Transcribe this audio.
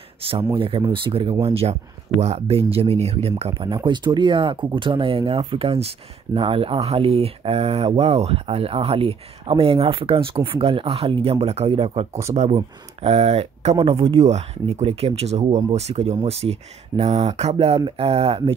saa 1 kamili usiku katika uwanja wa Benjamin William Mkapa. Na kwa historia kukutana Young Africans na Al Ahly, wao Al Ahly ama Young Africans kumfunga Al Ahly ni jambo la kawaida kwa sababu kama unavyojua ni kuelekea mchezo huu ambao siku ya Jumamosi, na kabla.